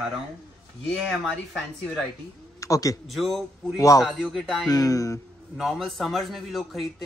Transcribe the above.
आ रहा हूँ, ये है हमारी fancy variety. Okay. जो पूरी शादियों के time, normal summers में भी लोग खरीदते।